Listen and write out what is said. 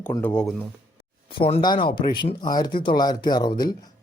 കൊണ്ടുപോകുന്നു. ഫോണ്ടാൻ ഓപ്പറേഷൻ 1960-ൽ.